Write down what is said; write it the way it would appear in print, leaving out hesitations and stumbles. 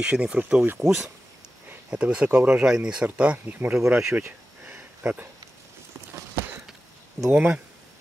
Насыщенный фруктовый вкус. Это высокоурожайные сорта. Их можно выращивать как дома.